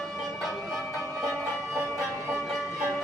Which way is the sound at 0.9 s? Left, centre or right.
Right.